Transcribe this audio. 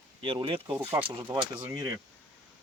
Є рулетка в руках, то вже давайте заміряємо.